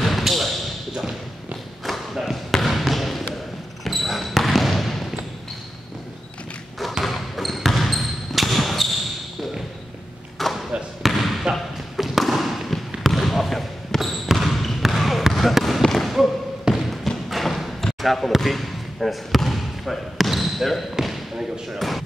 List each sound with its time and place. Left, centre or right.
0.0 s basketball bounce: centre
1.9 s a sound: centre
2.5 s basketball bounce: centre
7.1 s basketball bounce: centre
10.4 s basketball bounce: centre
14.2 s trickle: centre
14.8 s basketball bounce: centre
16.7 s trickle: centre
17.3 s a sound: centre
18.0 s basketball bounce: centre
21.6 s a sound: centre